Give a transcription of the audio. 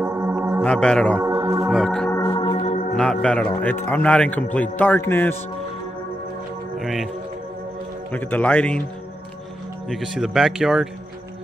Not bad at all. Look, not bad at all. I'm not in complete darkness. I mean, look at the lighting. You can see the backyard.